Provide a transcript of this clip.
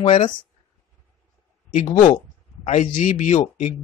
Virus. Igbo, IGBO.